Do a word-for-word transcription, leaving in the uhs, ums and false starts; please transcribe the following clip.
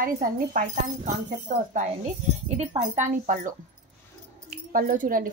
శారీస్ అన్ని పైథానీ కాన్సెప్ట్తో వస్తాయండి. ఇది పైథానీ పళ్ళు. పళ్ళు చూడండి.